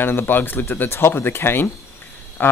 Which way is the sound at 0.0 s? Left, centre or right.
Left.